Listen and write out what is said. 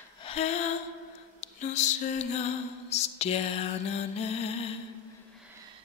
Her nu synger stjernerne.